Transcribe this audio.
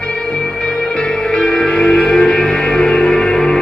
(no speech)